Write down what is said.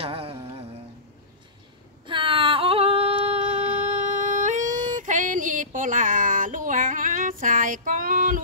Hả ôi, khay ꞌnị ꞌpo lả ꞌlụk sai ꞌcọ ꞌlụk